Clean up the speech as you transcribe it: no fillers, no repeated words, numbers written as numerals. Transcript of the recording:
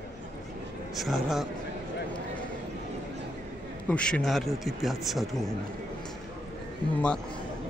Sarà lo scenario di Piazza Duomo, ma